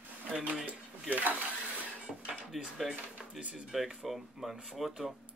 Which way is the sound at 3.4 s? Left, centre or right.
Right.